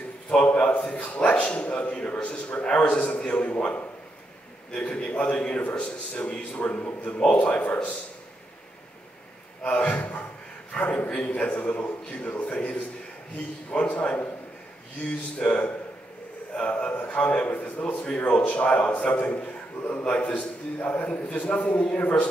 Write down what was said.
Talk about the collection of universes where ours isn't the only one. There could be other universes. So we use the word the multiverse. Brian Greene has a little cute little thing. He one time used a comment with his little 3-year-old child, something like this: there's nothing in the universe.